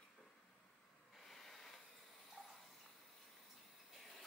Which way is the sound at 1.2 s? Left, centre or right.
Centre.